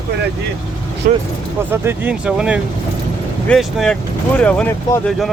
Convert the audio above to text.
Випилять і щось посадити інше, вони вічно як буря, вони падають, воно.